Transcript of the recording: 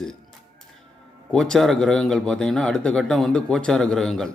கோச்சார கிரகங்கள் பார்த்தீங்கன்னா அடுத்த கட்டம் வந்து கோச்சார கிரகங்கள்.